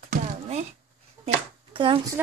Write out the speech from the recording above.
그 다음에 네, 그 다음.